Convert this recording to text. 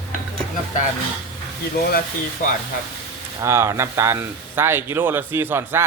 น้ำตาลกิโลละ4ช้อนครับ อ้าวน้ำตาลทรายกิโลละ4ช้อนชา